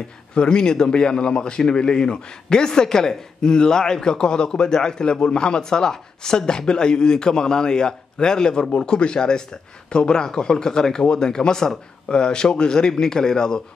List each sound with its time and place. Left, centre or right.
0.3 s a man's voice: left